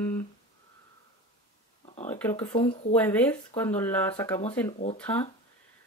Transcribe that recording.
Creo que fue un jueves cuando la sacamos en Ulta.